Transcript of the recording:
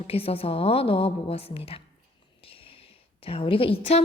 좋게 써서 넣어보았습니다. 자, 우리가 2차.